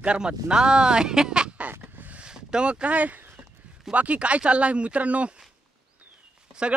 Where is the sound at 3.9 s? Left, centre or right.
Right.